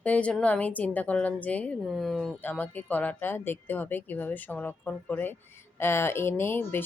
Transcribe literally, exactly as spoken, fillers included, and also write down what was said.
তো এই জন্য আমি চিন্তা করলাম যে আমাকে কলাটা দেখতে হবে কিভাবে সংরক্ষণ করে এনে বেশি।